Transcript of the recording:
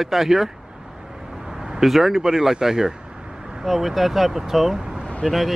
Like that here? Is there anybody like that here? Oh, with that type of tone, you're not going.